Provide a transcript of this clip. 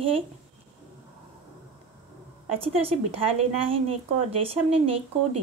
है। अच्छी तरह से बिठा लेना है नेक को। और जैसे हमने नेक को